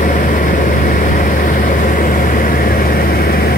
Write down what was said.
(no speech)